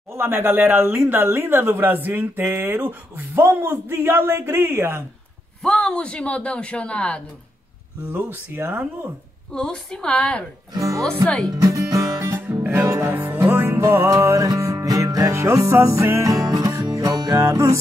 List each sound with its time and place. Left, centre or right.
0.1 s speech: right
5.6 s speech: centre
8.1 s speech: right
9.5 s speech: centre
10.8 s speech: right
11.5 s music: right
13.1 s music: right
13.7 s music: right